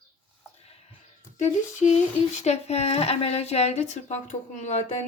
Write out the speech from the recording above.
Dedik ki, ilk dəfə əmələ gəldi çılpaq toxumlarda.